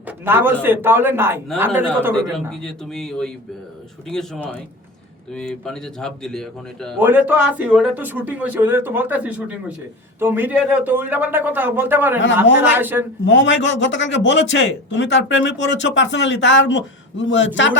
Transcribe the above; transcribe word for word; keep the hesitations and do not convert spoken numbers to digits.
না বলছে তাহলে নাই। আন্দাজে না না না দেখলাম কথা বলবেন না। কি যে তুমি ওই শুটিং এর সময় তুমি পানিতে ঝাঁপ দিলে, এখন এটা ওটা তো আছি, ওটা তো শুটিং হয়েছে, ওটা তো বলতেছি শুটিং হয়েছে। তো মিডিয়াতে তো উল্টা পাল্টা কথা বলতে পারেন না। না না, মৌ ভাই আপনারা আসেন। মৌ ভাই গ- গতকালকে বলেছে তুমি তার প্রেমে পড়েছো পার্সোনালি, তার ম- উম, চাটা।